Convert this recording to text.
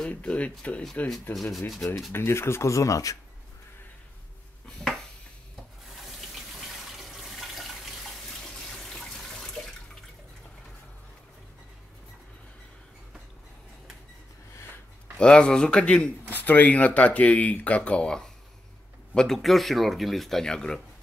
Dă-i, dă-i, dă-i, dă-i, dă-i. Gândești că-s cozonaci. Ați văzut că din străinătate e cacaoa? Mă duc eu și lor din lista neagră.